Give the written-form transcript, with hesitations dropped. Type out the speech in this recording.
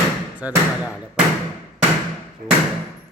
ใช้ได้แล้ว แล้วไป สูง